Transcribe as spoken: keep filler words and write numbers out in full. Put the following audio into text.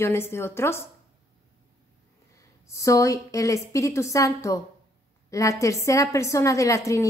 Millones de otros? Soy el Espíritu Santo, la tercera persona de la Trinidad.